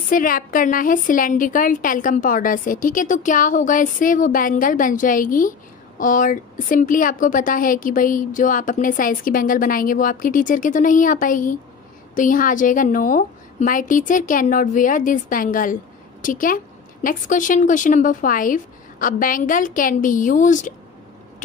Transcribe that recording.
इससे रैप करना है cylindrical talcum powder से, ठीक है। तो क्या होगा इससे, वो बैंगल बन जाएगी। और सिंपली आपको पता है कि भाई जो आप अपने साइज़ की बैंगल बनाएंगे वो आपकी टीचर के तो नहीं आ पाएगी, तो यहाँ आ जाएगा no, my teacher can not wear this bangle, ठीक है। Next question, question number 5, a bangle can be used।